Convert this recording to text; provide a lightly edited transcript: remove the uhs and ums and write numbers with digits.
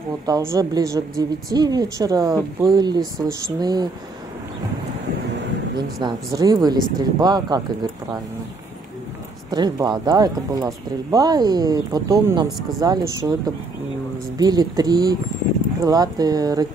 Вот, а уже ближе к 9 вечера были слышны, я не знаю, взрывы или стрельба, как, Игорь, правильно? Стрельба, да, это была стрельба, и потом нам сказали, что это сбили 3 крылатые